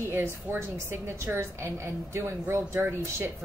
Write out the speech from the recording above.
Is forging signatures and doing real dirty shit for